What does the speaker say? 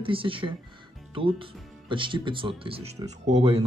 Тысячи, тут почти 500 тысяч. То есть Huawei.